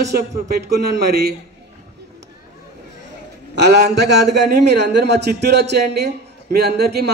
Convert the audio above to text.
పెట్టుకున్నాను మరి. అలా అంతా కాదు కానీ మీరందరూ మా చిత్తూరు వచ్చేయండి. మీ అందరికీ.